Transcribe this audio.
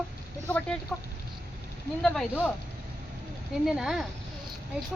ಇಟ್ಕೊ, ಬಟ್ಟೆ ಇಟ್ಕೊ. ನಿಂದಲ್ವಾ ಇದು? ನಿಂದೇನಾ? ಇಟ್ಕೊ.